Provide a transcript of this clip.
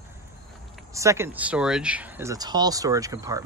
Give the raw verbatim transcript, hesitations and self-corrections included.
Second storage is a tall storage compartment.